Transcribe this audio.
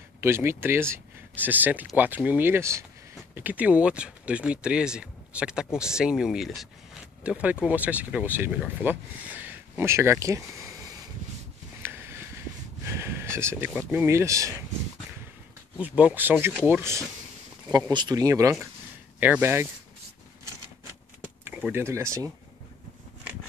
2013, 64 mil milhas. Aqui tem um outro, 2013, só que tá com 100 mil milhas. Então eu falei que eu vou mostrar isso aqui pra vocês melhor, falou? Vamos chegar aqui. 64 mil milhas. Os bancos são de couros, com a costurinha branca, airbag. Por dentro ele é assim.